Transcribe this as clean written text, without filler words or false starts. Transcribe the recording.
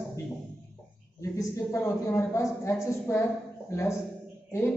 B, ये किसके equal होती है हमारे पास? X square plus a।